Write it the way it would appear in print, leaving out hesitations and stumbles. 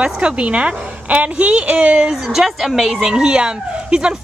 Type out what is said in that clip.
West Covina, and he is just amazing. He's been